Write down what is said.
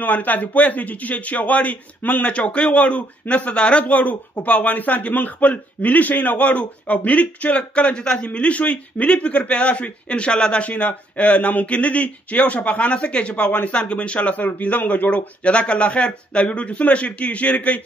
باندې تاسې پوه شئ چې څه شی غواړي. موږ نه چوکۍ غواړو، نه صدارت غواړو، خو په افغانستان کې موږ خپل ملي شیونه غواړو. او ملي کله چې تاسې ملي شوئ، ملي فکر پیدا شوئ، انشاءالله دا شیونه ناممکن نه دي چې یو شفاخانه څه کوي چې په افغانستان کې به انشاءالله 4-5 موږ جوړو. جزاک الله خیر. دا ویډیو چې څومره share کېږي share کړئ.